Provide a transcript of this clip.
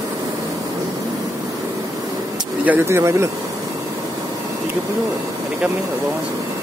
Ijat cuti sampai bila? 30 hari Khamis baru masuk.